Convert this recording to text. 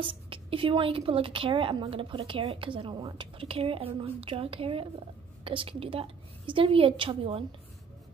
If you want, you can put like a carrot. I'm not gonna put a carrot because I don't want to put a carrot. I don't know how to draw a carrot, but you guys can do that. He's gonna be a chubby one.